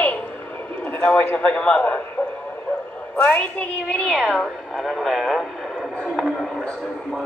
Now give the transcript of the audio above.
I don't know, waiting for your mother. Why are you taking video? I don't know.